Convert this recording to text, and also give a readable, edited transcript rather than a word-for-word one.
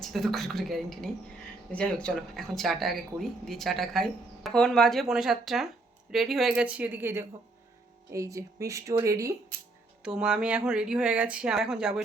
ততক্ষণ কোনো গ্যারেন্টি নেই। যাই হোক, চলো এখন চাটা আগে করি, দিয়ে চাটা খাই। এখন বাজে 6:45, রেডি হয়ে গেছি। এদিকে দেখো, এই যে মিষ্টু রেডি। তো মা আমি এখন রেডি হয়ে গেছি, এখন যাবো।